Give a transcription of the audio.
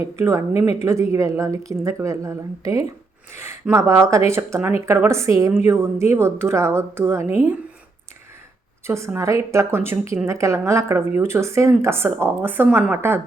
మెట్లు, అన్ని మెట్లు దిగి వెళ్ళాలి కిందకి వెళ్ళాలంటే. మా బావకు అదే చెప్తున్నాను, ఇక్కడ కూడా సేమ్ వ్యూ ఉంది, వద్దు రావద్దు అని. చూస్తున్నారా, ఇట్లా కొంచెం కిందకి వెళ్ళగానే అక్కడ వ్యూ చూస్తే ఇంకా అసలు ఆసమ్ అనమాట.